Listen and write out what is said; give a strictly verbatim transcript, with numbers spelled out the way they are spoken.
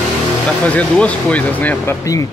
Para fazer duas coisas, né? Para pintar.